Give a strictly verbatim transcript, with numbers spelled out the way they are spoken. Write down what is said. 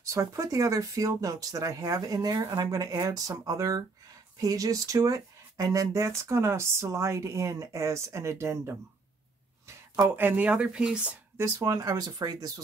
So I put the other field notes that I have in there, and I'm gonna add some other pages to it, and then that's gonna slide in as an addendum. Oh, and the other piece, this one, I was afraid this was